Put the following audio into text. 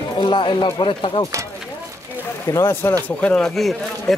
Por esta causa. Que no se la sujeron aquí.